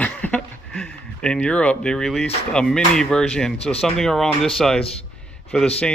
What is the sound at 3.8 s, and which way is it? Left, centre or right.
A man's voice, centre.